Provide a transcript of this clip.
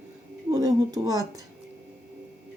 Будемо готувати.